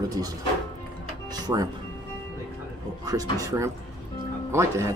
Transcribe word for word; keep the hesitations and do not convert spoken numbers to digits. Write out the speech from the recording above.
With these shrimp, little crispy shrimp. I like to add